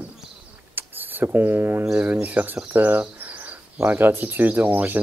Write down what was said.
Ce qu'on est venu faire sur Terre, la gratitude en général.